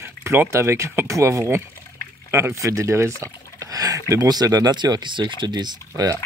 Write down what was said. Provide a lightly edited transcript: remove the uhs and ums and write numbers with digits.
Plante avec un poivron. Elle fait délirer ça. Mais bon, c'est la nature, qu'est-ce que je te dise. Voilà.